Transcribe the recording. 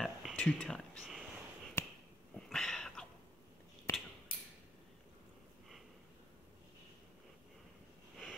Two times. Two.